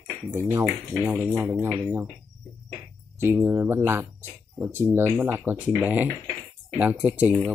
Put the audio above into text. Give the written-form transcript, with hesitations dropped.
Đánh nhau, đánh nhau, đánh nhau, đánh nhau, đánh nhau. Chim bắt lạt, con chim lớn bắt lạt con chim bé đang thuyết trình.